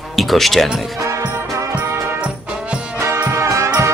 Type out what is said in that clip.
I kościelnych.